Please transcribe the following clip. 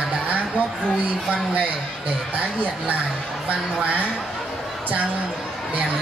Đã góp vui văn nghệ để tái hiện lại văn hóa trăng đèn.